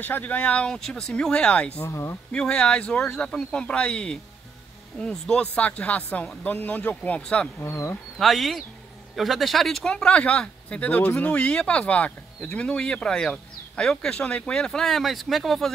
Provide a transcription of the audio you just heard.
Deixar de ganhar um tipo assim, R$ 1.000. R$ 1.000 hoje dá pra me comprar aí uns 12 sacos de ração, onde eu compro, sabe? Aí eu já deixaria de comprar já, você entendeu? 12, eu diminuía, né? Para as vacas, eu diminuía para elas. Aí eu questionei com ele, falei, mas como é que eu vou fazer?